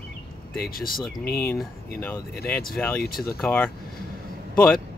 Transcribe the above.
They just look mean, you know, it adds value to the car. But